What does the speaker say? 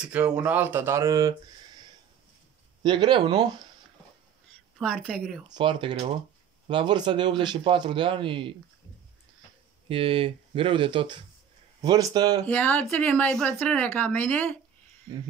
Că una alta, dar e greu, nu? Foarte greu. Foarte greu. La vârsta de 84 de ani e greu de tot. Vârstă. E altele mai bătrâne ca mine.